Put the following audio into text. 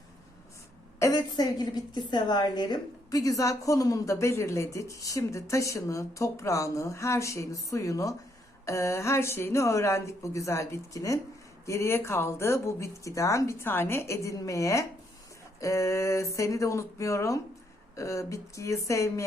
Evet sevgili bitki severlerim, bir güzel konumunu da belirledik. Şimdi taşını, toprağını, her şeyini, suyunu, her şeyini öğrendik bu güzel bitkinin. Geriye kaldı bu bitkiden bir tane edinmeye. Seni de unutmuyorum. Bitkiyi sevmeyen